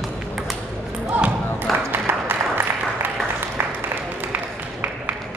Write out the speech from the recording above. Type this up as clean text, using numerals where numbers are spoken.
Well done.